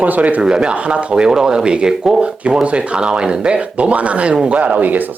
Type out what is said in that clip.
소리 들으려면 하나 더 외우라고 내가 얘기했고 기본 소리 다 나와 있는데 너만 하나 해놓은 거야 라고 얘기했었어.